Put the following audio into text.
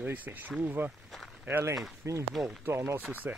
Aí sem chuva, ela enfim voltou ao nosso sertão.